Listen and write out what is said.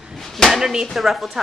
And underneath the ruffle top.